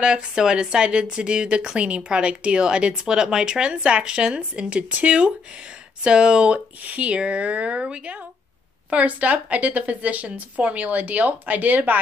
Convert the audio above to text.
So I decided to do the cleaning product deal. I did split up my transactions into two. So here we go. First up, I did the Physicians Formula deal. I did buy